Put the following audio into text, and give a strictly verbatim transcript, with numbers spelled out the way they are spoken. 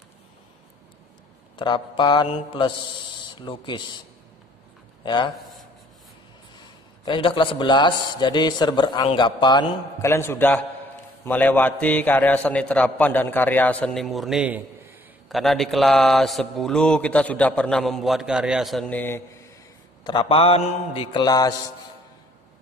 Terapan plus lukis. Ya. Kalian sudah kelas sebelas, jadi Sir beranggapan kalian sudah melewati karya seni terapan dan karya seni murni. Karena di kelas sepuluh kita sudah pernah membuat karya seni terapan, di kelas